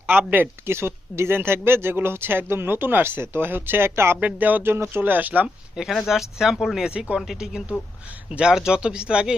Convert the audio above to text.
Update কিছু design থাকবে যেগুলো হচ্ছে একদম নতুন আসছে। তো হচ্ছে একটা আপডেট দেওয়ার জন্য চলে আসলাম। এখানে জাস্ট স্যাম্পল নিয়েছি, কোয়ান্টিটি কিন্তু যার যত পিস লাগে।